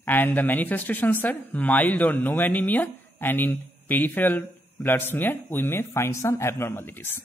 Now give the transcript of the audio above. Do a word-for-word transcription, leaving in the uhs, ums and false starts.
And the manifestations are mild or no anemia, and in peripheral blood smear we may find some abnormalities.